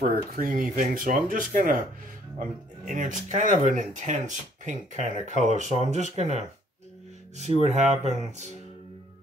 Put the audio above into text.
For a creamy thing. So I'm just gonna, and it's kind of an intense pink kind of color. So I'm just gonna see what happens.